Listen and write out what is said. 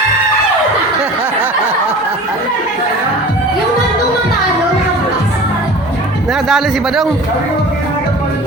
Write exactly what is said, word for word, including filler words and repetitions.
Yung nandun natalo, nakabukas. Nadali si Badong.